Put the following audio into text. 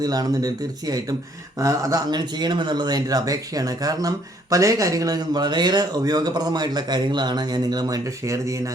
ആണെന്നുണ്ടെങ്കിൽ തീർച്ചയായിട്ടും അത് അങ്ങനെ ചെയ്യണമെന്നുള്ളത് എന്റെ ഒരു അപേക്ഷയാണ്. കാരണം പല കാര്യങ്ങളും വളരെയേറെ ഉപയോഗപ്രദമായിട്ടുള്ള കാര്യങ്ങളാണ് ഞാൻ നിങ്ങളുമായിട്ട് ഷെയർ ചെയ്യാൻ.